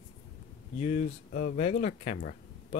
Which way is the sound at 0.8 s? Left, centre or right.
Left.